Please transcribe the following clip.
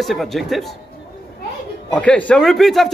Adjectives. Okay, so repeat after.